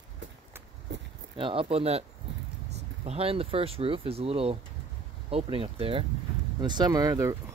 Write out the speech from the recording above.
Now up on that, behind the first roof is a little opening up there. In the summer, the